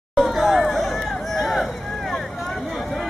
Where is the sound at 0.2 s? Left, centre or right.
Centre.